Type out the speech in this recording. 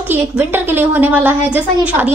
कि एक विंटर के लिए होने वाला है। जैसा कि शादियों।